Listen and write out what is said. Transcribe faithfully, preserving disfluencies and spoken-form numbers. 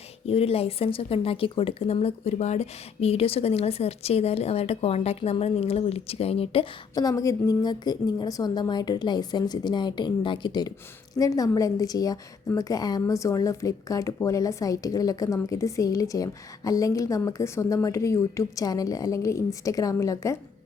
ഈ ഒരു ലൈസൻസൊക്കെ ഉണ്ടാക്കി കൊടുക്കും. നമ്മൾ ഒരുപാട് വീഡിയോസൊക്കെ നിങ്ങൾ സെർച്ച് ചെയ്താൽ അവരുടെ കോൺടാക്ട് നമ്പർ നിങ്ങൾ വിളിച്ച് കഴിഞ്ഞിട്ട് അപ്പോൾ നമുക്ക് നിങ്ങൾക്ക് നിങ്ങളുടെ സ്വന്തമായിട്ടൊരു ലൈസൻസ് ഇതിനായിട്ട് ഉണ്ടാക്കി തരും. എന്നിട്ട് നമ്മൾ എന്ത് ചെയ്യുക, നമുക്ക് ആമസോണിൽ, ഫ്ലിപ്കാർട്ട് പോലെയുള്ള സൈറ്റുകളിലൊക്കെ നമുക്കിത് സെയിൽ ചെയ്യാം. അല്ലെങ്കിൽ നമുക്ക് സ്വന്തമായിട്ടൊരു യൂട്യൂബ് ചാനൽ അല്ലെങ്കിൽ ഇൻസ്റ്റഗ്രാമിലൊക്കെ.